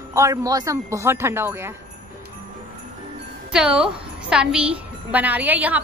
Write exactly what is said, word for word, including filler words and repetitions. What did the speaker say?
और मौसम बहुत ठंडा हो गया है। तो सानवी बना रही है यहाँ।